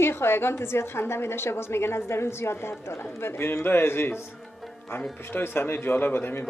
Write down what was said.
خو یگان تو زیاد خنده می داشته، باز می‌گن از درون زیاد درد دارن. بله. بیننده عزیز، همین پشتای صحنه جالب در این.